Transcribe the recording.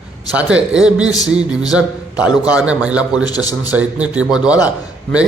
સાથે ABC division, તાલુકા અને મહિલા પોલીસ સ્ટેશન સહિતની ટીમો દ્વારા.